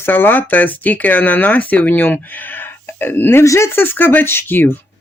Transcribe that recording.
Салата, стільки ананасів в ньому. Невже це з кабачків?